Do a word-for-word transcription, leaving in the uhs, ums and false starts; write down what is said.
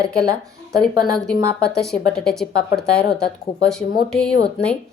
केला तरी पण अगदी मापात असे बटाट्याचे पापड तयार होतात, खूप असे मोठेही होत नाही.